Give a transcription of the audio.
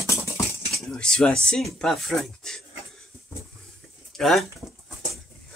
Sivas'ın pa frank. Ha?